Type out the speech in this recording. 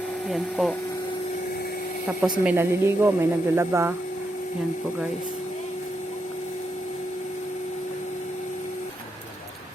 Yan po. Tapos may naliligo, may naglalaba. Yan po, guys.